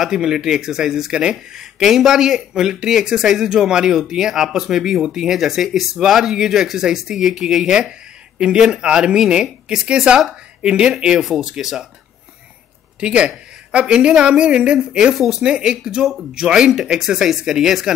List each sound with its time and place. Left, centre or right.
0.0 s speech: centre
13.0 s a woman's voice: right
15.1 s speech: centre
15.4 s speech: centre